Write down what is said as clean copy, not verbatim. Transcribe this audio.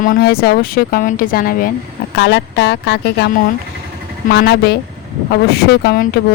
কেমন হয়েছে অবশ্যই কমেন্টে জানাবেন। আর কালারটা কাকে কেমন মানাবে অবশ্যই কমেন্টে।